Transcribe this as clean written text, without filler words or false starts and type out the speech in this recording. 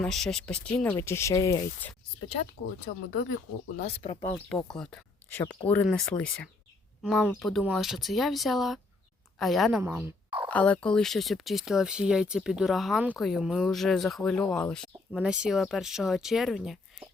Вона щось постійно вичищає яйця. Спочатку у цьому доміку у нас пропав поклад, щоб кури неслися. Мама подумала, що це я взяла, а я на маму. Але коли щось обчистила всі яйця під ураганкою, ми вже захвилювалися. Вона сіла 1 червня.